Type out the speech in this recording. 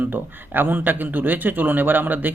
এমনটা কিন্তু রয়েছে। চলুন এবার আমরা দেখে।